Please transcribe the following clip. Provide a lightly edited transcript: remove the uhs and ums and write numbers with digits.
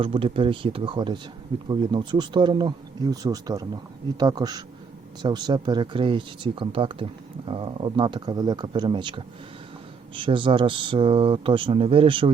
Буде перехід, виходить відповідно в цю сторону і в цю сторону. І також це все перекриють ці контакти, одна така велика перемичка. Ще зараз точно не вирішив.